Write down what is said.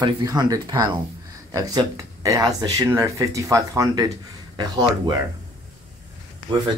3300 panel, except it has the Schindler 5500 hardware with a